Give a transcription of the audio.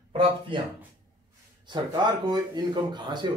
प्राप्तियां, सरकार को इनकम कहाँ से?